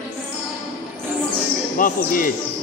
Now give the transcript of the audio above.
Bă, foguete.